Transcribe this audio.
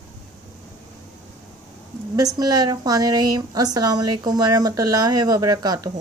बिस्मिल्लाहिर्रहमानिर्रहीम। अस्सलाम वालेकुम वरहमतुल्लाहि वबरकातुहू।